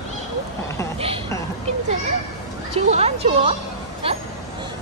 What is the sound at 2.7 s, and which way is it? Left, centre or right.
Speech, right.